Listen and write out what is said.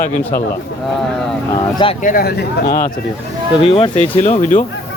ইনশাল্লাহ। আচ্ছা, ঠিক আছে। তো ভিউয়ার্স, এই ছিল ভিডিও।